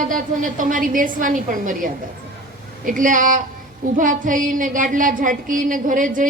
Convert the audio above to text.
છે અને તમારી બેસવાની પણ મર્યાદા છે. એટલે આ ઊભા થઈને ગાડલા ઝાટકીને ઘરે જઈ.